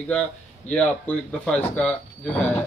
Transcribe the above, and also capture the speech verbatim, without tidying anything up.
ये आपको एक दफ़ा इसका जो है।